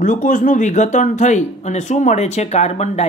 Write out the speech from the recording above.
ગ્લુકોઝનું વિઘટન થઈ અને શું મળે છે? કાર્બન.